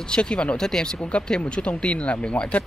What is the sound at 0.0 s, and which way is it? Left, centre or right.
Speech, centre.